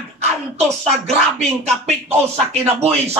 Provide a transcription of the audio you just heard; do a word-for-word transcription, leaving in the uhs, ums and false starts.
Antos sa grabing kapito sa kinabuhi sa.